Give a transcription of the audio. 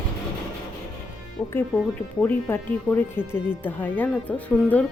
ওকে পরিপাটি করে খেতে দিতে হয়, জানো তো, সুন্দর।